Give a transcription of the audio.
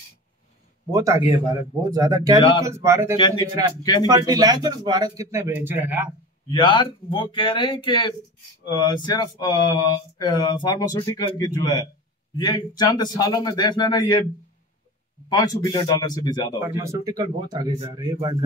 बहुत आगे है भारत, बहुत ज्यादा। केमिकल्स भारत इतने दे रहा है, फर्टिलाइजर्स भारत कितने बेच रहा है यार। वो कह रहे हैं कि सिर्फ फार्मास्यूटिकल की जो है ये चंद सालों में देख लेना, ये 500 बिलियन डॉलर से भी ज्यादा। फार्मास्यूटिकल बहुत आगे जा रहे हैं।